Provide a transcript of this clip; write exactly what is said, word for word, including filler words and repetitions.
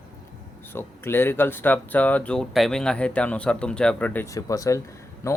So clerical स्टाफचा जो timing आहे, त्यानुसार तुमचे अप्रेंटिसशिप असेल. नो.